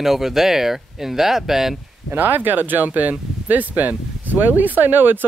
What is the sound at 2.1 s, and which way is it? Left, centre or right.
Speech, right.